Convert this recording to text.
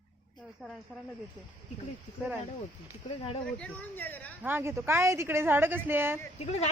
सरांना देते. तिकडे तिकडे झाडं होती, तिकडे झाडं होती. हा, घेतो. काय आहे तिकडे? झाडं कसली आहेत? तिकडे.